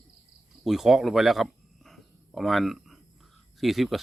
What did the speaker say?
ปุ๋ยคอกลงไปแล้วครับ ประมาณ 40 กระ